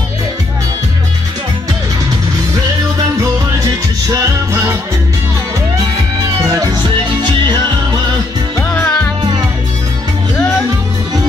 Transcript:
No meio da noite te chama pra dizer que te ama.